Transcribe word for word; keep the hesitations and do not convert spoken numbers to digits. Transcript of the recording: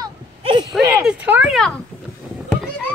Look at this turtle.